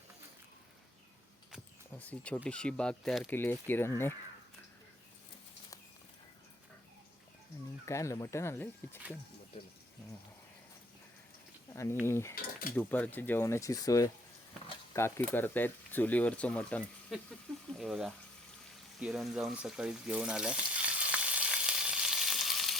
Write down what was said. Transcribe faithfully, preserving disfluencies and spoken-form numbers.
अशी छोटीशी बाग तयार केली आहे किरणने. आणि काय आणलं? मटण आणलं की चिकन? आणि दुपारच्या जेवणाची सोय काकी करतायत, चुलीवरचं मटण. हे बघा, किरण जाऊन सकाळीच घेऊन आलाय.